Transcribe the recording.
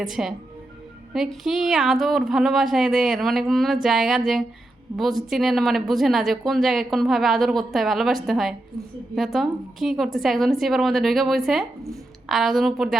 মানে কি আদর ভালোবাসা এদের, মানে কোনো জায়গা যে চিনে না, মানে বুঝে না যে কোন জায়গায় কোনভাবে আদর করতে হয়, ভালোবাসতে হয়। তো কি করতেছে, একজন চিপার মধ্যে ঢুকে বইছে আর একজন উপর দিয়ে।